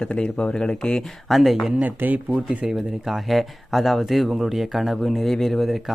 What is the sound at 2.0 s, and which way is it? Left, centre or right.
Speech, right.